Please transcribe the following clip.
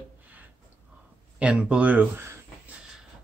and blue.